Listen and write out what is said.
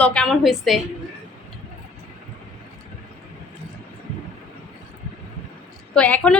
কেমন হয়েছে। তো এখনো।